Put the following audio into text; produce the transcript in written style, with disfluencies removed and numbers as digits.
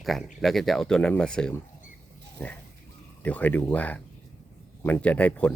กัน แล้วก็จะเอาตัวนั้นมาเสริม นะ เดี๋ยวคอยดูว่า มันจะได้ผล